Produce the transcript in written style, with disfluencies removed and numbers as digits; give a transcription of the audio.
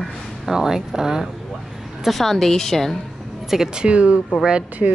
I don't like that. It's a foundation. It's like a tube, a red tube.